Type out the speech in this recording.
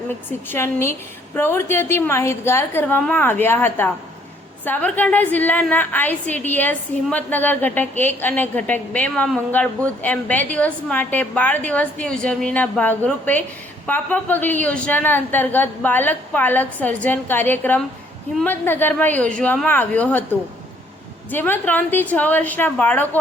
પ્રાથમિક શિક્ષણની પ્રવૃત્તિઓથી માહિતગાર કરવામાં આવ્યા હતા. સાબરકાંઠા જિલ્લાના આઈસીડીએસ હિંમતનગર ઘટક 1 અને ઘટક 2માં મંગળ, બુધ એમ 2 દિવસ માટે બાળ દિવસની ઉજવણીના ભાગરૂપે પાપા પગલી યોજનાના અંતર્ગત બાલક પાલક સર્જન કાર્યક્રમ હિંમતનગરમાં યોજવામાં આવ્યો હતો, જેમાં 3થી 6 વર્ષના બાળકો.